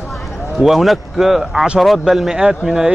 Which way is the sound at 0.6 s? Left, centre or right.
Centre.